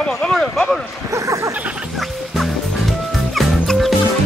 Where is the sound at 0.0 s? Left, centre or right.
Centre.